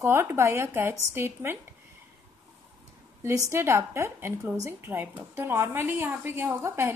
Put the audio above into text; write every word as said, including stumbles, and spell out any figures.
Caught by a catch statement listed after enclosing try block. तो normally यहाँ पे क्या होगा, पहले।